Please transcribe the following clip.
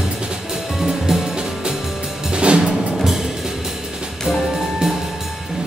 (no speech)